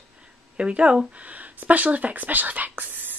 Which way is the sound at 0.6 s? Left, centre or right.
Right.